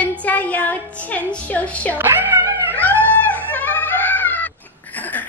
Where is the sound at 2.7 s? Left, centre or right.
Left.